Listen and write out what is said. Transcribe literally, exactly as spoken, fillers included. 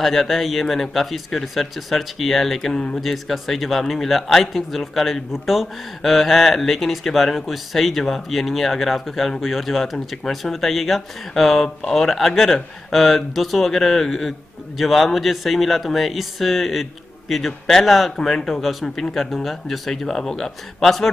जाता है? ये मैंने काफ़ी इसके रिसर्च सर्च किया है, लेकिन मुझे इसका सही जवाब नहीं मिला। I think Zulfikar Ali Bhutto है, लेकिन इसके बारे में कोई सही जवाब ये नहीं है। अगर आपके ख्याल में कोई और जवाब तो नीचे कमेंट्स में बताइएगा। और अगर दोस्तों अगर जवाब मुझे सही मिला तो मैं इस के जो पहला कमेंट होगा उसमें पिन कर दूंगा जो सही जवाब होगा। पासवर्ड।